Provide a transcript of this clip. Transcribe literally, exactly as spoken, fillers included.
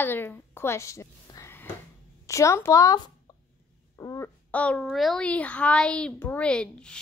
Other question. Jump off a really high bridge.